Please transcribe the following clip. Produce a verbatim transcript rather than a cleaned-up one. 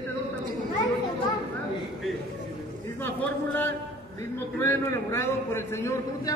Misma fórmula, mismo trueno elaborado por el señor. ¿Cómo te llamas?